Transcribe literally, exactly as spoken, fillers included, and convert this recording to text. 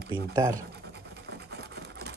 Pintar.